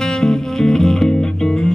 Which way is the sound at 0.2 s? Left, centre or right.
Centre.